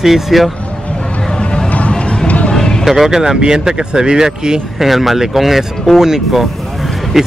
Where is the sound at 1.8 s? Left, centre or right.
Left.